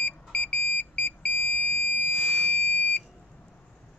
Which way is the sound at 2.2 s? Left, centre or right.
Centre.